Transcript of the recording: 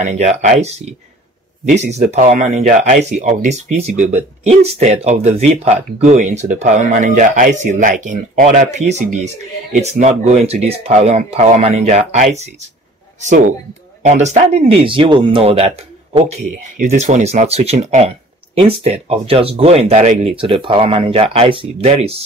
Manager IC. This is the power manager IC of this PCB, but instead of the VPAD going to the power manager IC like in other PCBs, it's not going to this power manager ICs. So understanding this, you will know that, okay, if this phone is not switching on, instead of just going directly to the power manager IC, there is